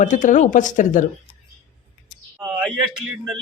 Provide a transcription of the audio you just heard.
ಮತ್ತಿತರರು ಉಪಸ್ಥಿತರಿದ್ದರು. ಹೈಯೆಸ್ಟ್ ಲೀಡ್ನಲ್ಲಿ.